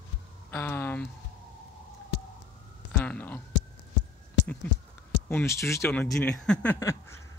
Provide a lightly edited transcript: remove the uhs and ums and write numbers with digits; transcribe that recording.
I don't know. Унищожителна диня.